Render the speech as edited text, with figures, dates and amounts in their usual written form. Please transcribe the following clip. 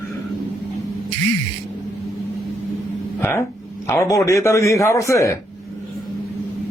হ্যাঁ, আমার বড় ডিয়ে তার দিন খারাপ আছে।